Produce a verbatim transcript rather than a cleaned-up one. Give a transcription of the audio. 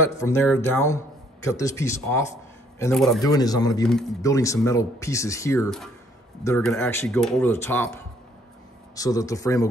From there down, cut this piece off. And then what I'm doing is I'm gonna be building some metal pieces here that are gonna actually go over the top so that the frame will